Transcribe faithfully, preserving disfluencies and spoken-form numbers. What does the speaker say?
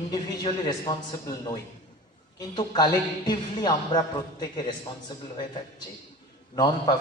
Individually responsible নই, কিন্তু collectively আমরা প্রত্যেকে রেসপন্সিবল হয়ে থাকছি। নন।